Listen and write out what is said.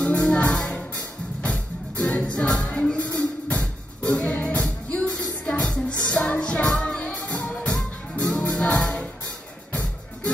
Moonlight, good times, boogie. You just got to sunshine, moonlight.